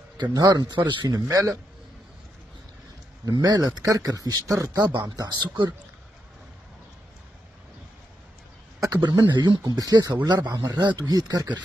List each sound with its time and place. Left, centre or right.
0.2 s speech: right
1.1 s a man's voice: right
3.3 s speech: right
4.7 s speech: right
8.8 s speech: right